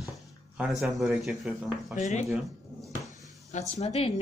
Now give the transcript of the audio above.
Hani sen börek yapıyordun? Açma Börek. diyorsun. Açma değil.